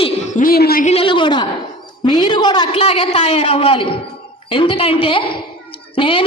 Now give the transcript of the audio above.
మీ మహిళలు కూడా, మీరు కూడా అట్లాగే తయారవ్వాలి. ఎందుకంటే నేను.